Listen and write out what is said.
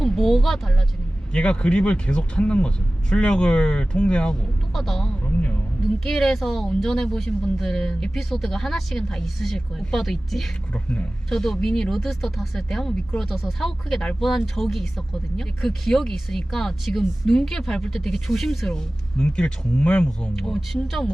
그럼 뭐가 달라지는 거야? 얘가 그립을 계속 찾는 거죠. 출력을 통제하고. 똑똑하다. 그럼요. 눈길에서 운전해보신 분들은 에피소드가 하나씩은 다 있으실 거예요. 오빠도 있지? 그럼요. 저도 미니 로드스터 탔을 때 한번 미끄러져서 사고 크게 날 뻔한 적이 있었거든요. 그 기억이 있으니까 지금 눈길 밟을 때 되게 조심스러워. 눈길 정말 무서운 거야. 진짜.